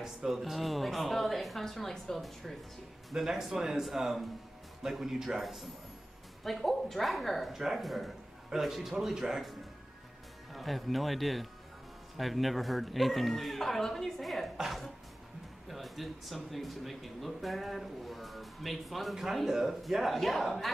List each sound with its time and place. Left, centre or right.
0.0 s speech: centre